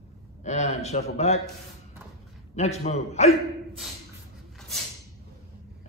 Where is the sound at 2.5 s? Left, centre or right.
Left.